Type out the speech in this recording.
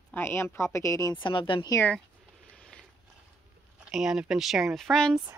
I am propagating some of them here and have been sharing with friends.